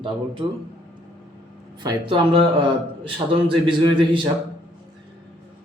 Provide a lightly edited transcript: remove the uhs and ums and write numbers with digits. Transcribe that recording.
225। তো আমরা সাধারণ যে বীজগণিতের হিসাব।